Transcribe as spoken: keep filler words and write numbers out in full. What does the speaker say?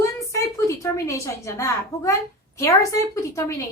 Self determination이잖아. 혹은 their self determination.